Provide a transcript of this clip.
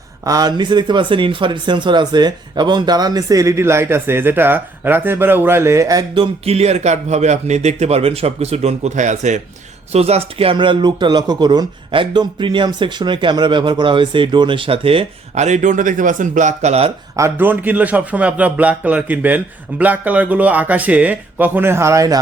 আর নিচে দেখতে পাচ্ছেন ইনফ্রারেড সেন্সর আছে এবং ডানার নিচে এলইডি লাইট আছে, যেটা রাতের বেলা উড়াইলে একদম ক্লিয়ার কাট ভাবে আপনি দেখতে পারবেন সবকিছু ড্রোন কোথায় আছে। সো জাস্ট ক্যামেরার লুকটা লক্ষ্য করুন, একদম প্রিমিয়াম সেকশনের ক্যামেরা ব্যবহার করা হয়েছে এই ড্রোনের সাথে। আর এই ড্রোনটা দেখতে পাচ্ছেন ব্ল্যাক কালার। আর ড্রোন কিনলে সবসময় আপনারা ব্ল্যাক কালার কিনবেন, ব্ল্যাক কালারগুলো আকাশে কখনোই হারায় না।